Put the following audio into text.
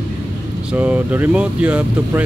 So the remote, you have to press.